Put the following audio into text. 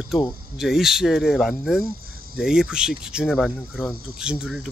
또 이제 ACL에 맞는 이제 AFC 기준에 맞는 그런 또 기준들을.